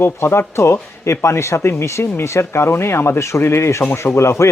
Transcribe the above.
পদার্থ এই পানির সাথে মিশার কারণে আমাদের শরীরের এই সমস্যাগুলো হয়ে।